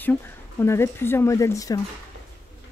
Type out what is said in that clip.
On avait plusieurs modèles différents.